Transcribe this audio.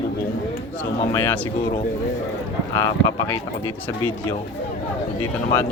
Bubong. So mamaya siguro papakita ko dito sa video. So dito naman.